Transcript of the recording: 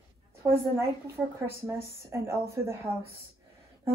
'Twas the night before Christmas, and all through the house.